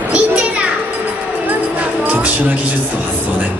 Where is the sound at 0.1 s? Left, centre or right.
Centre.